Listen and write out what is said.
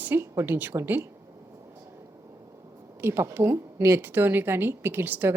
వడ్డించుకోండి. ఈ పప్పు నేతితోని కానీ పికిల్స్తో.